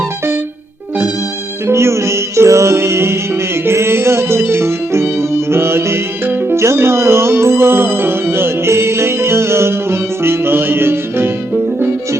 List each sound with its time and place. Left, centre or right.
1.6 s music: right
6.6 s music: right